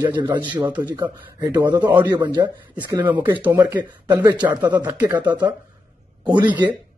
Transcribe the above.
जाए, जब राजीव श्रीवास्तव जी का हिट हुआ था तो ऑडियो बन जाए। इसके लिए मैं मुकेश तोमर के तलवे चाटता था, धक्के खाता था कोहली के।